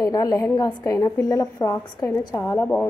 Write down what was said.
అయినా లెహంగాస్కైనా పిల్లల ఫ్రాక్స్కైనా చాలా బాగుంటుంది.